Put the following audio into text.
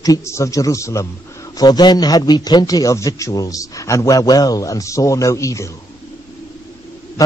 Streets of Jerusalem, for then had we plenty of victuals, and were well, and saw no evil. But